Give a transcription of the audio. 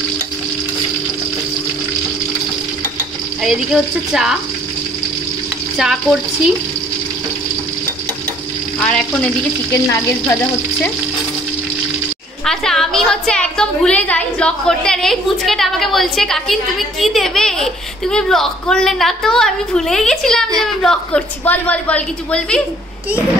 আর এদিকে হচ্ছে চা, চা করছি। আর এখন এদিকে চিকেন নাগেটস ভাজা হচ্ছে। আচ্ছা, আমি হচ্ছে একদম ভুলে যাই ব্লগ করতে, আর এই পুচকেটা আমাকে বলছে কাকিন তুমি কি দেবে, তুমি ব্লগ করলে না তো, আমি ভুলেই গেছিলাম যে আমি ব্লগ করছি। বল বল বল, কিছু বলবি? কি?